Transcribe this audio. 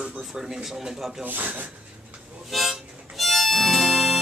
Refer to me as only Bob Dylan.